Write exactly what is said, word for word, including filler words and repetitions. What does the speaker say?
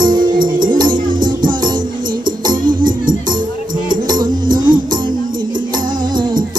വരുമെന്നു പറഞ്ഞിട്ടും വരവൊന്നും കണ്ടില്ല.